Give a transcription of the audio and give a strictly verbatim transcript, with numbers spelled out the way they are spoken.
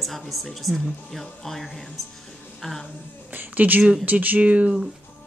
Obviously just, Mm-hmm. you know, all your hands. Um, Did you, did you